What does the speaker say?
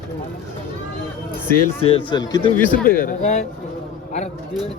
Sale sale sale. किती? 20 रुपये का रे? काय अरे, दीड.